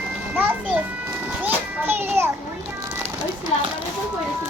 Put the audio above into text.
ওই স্ল্যাবের উপর পড়েছিল।